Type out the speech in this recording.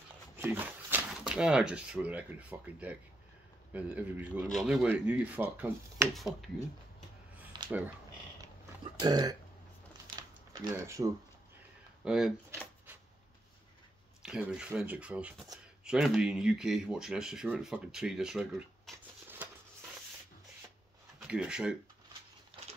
See, I just throw the record in the fucking deck. And everybody's going, well, they're going at you, you fat cunt. Oh, fuck you. Whatever. Yeah, so, Heaven's Forensic Files. So anybody in the UK watching this, if you want to fucking trade this record, give me a shout.